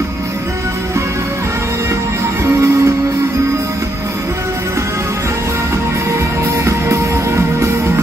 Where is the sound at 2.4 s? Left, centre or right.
Right.